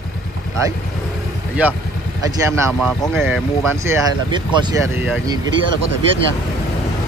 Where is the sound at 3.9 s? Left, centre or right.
Centre.